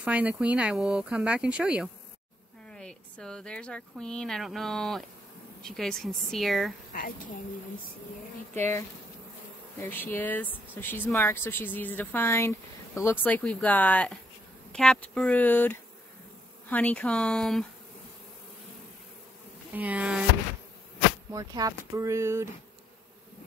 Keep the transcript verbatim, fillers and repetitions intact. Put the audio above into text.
Find the queen, I will come back and show you. All right, so there's our queen. I don't know if you guys can see her. I can't even see her. Right there. There she is. So she's marked, so she's easy to find. It looks like we've got capped brood, honeycomb, and more capped brood.